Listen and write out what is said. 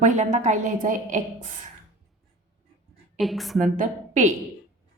पहिल्यांदा काय लिहायचं आहे? एक्स, एक्स नंतर पे.